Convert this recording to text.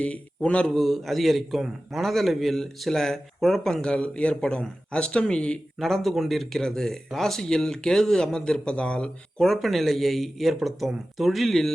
உணர்வு அதிகரிக்கும். மனதளவில் சில குழப்பங்கள் ஏற்படும். அஷ்டமி நடந்து கொண்டிருக்கிறது. ராசியில் கேது அமர்ந்திருப்பதால் குழப்ப நிலையை ஏற்படுத்தும். தொழிலில்.